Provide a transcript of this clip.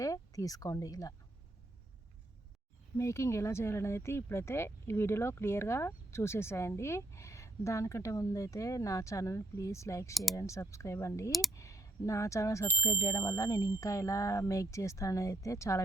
తీసుకోండి. ఇలా మేకింగ్ ఎలా చేయాలనేది అయితే ఇప్పుడైతే ఈ వీడియోలో క్లియర్గా చూసేసేయండి. దానికంటే ముందైతే నా channel please like, share and subscribe అండి. నా ఛానల్ సబ్స్క్రైబ్ చేయడం వల్ల నేను ఇంకా ఎలా మేక్ చేస్తానైతే చాలా.